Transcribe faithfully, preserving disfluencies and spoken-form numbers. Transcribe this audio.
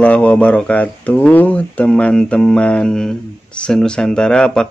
Wabarakatuh, teman-teman senusantara, apa